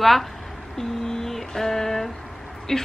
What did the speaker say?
I już.